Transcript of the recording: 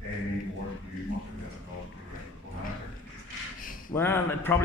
They mean more to you much than it does to your manager? Well, it probably.